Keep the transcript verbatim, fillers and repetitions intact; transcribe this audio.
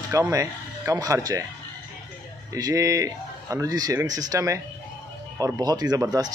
कम है, कम खर्च है। ये energy saving system है और बहुत ही ज़बरदस्त।